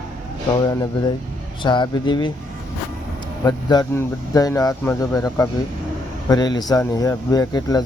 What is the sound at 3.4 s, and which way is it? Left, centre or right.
Speech, centre.